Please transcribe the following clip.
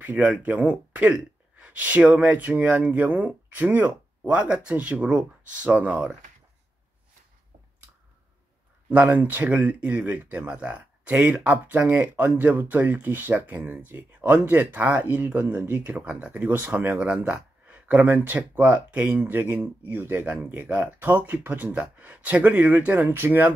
필요할 경우 필, 시험에 중요한 경우 중요와 같은 식으로 써넣어라. 나는 책을 읽을 때마다 제일 앞장에 언제부터 읽기 시작했는지, 언제 다 읽었는지 기록한다. 그리고 서명을 한다. 그러면 책과 개인적인 유대관계가 더 깊어진다. 책을 읽을 때는 중요한